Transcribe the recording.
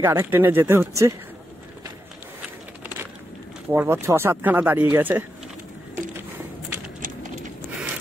আরেক ট্রেনে যেতে হচ্ছে। পরপর 6-7খানা দাঁড়িয়ে গেছে।